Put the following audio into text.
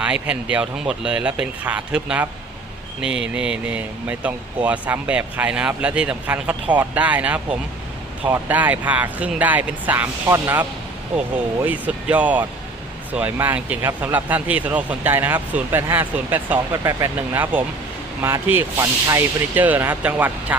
ไม้แผ่นเดียวทั้งหมดเลย และเป็นขาทึบนะครับ นี่นี่นี่ไม่ต้องกลัวซ้ำแบบใครนะครับ และที่สำคัญเขาถอดได้นะครับผมถอดได้ผ่าครึ่งได้เป็น 3 ท่อนนะครับ โอ้โห สุดยอด สวยมากจริงครับสำหรับท่านที่สนอกสนใจนะครับ 0850828881 นะครับผมมาที่ขวัญชัยเฟอร์นิเจอร์นะครับ จังหวัดฉะ